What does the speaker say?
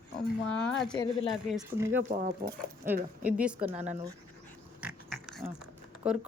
అమ్మా చెరుదిలాగా వేసుకుందిగా పాపం. ఇదో ఇది తీసుకున్నాను నువ్వు కొరుకు.